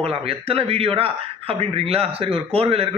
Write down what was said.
போகலாம். எத்தனை வீடியோடா அப்படின்றீங்களா? சரி, ஒரு கோர்வையில் இருக்கு.